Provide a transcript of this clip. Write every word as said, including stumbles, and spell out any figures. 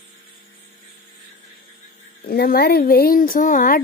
இந்த மாதிரி வெயின்ஸும் ஆர்ட்.